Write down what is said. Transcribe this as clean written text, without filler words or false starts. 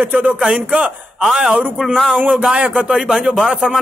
चोदो कहीं का आए और कुल ना हूँ गायक तोरी भंजो भरत शर्मा।